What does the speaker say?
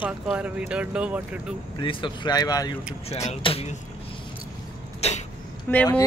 Fuck, or we don't know what to do. Please subscribe our YouTube channel, please. मेरे मुंह।